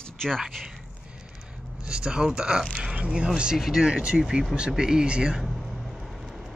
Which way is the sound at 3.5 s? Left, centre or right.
Centre.